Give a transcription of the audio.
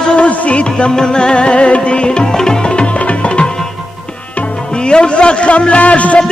ستمونه دي. یو زخم لا.